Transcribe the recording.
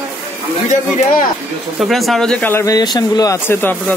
তো ফ্রেন্ডস, আরও যে কালার ভেরিয়েশনগুলো আছে, তো আপনারা।